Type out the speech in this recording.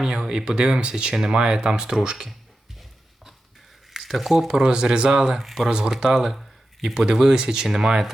Його і подивимося, чи немає там стружки. Тако порозрізали, порозгортали і подивилися, чи немає.